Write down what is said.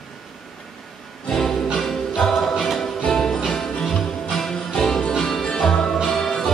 (no speech)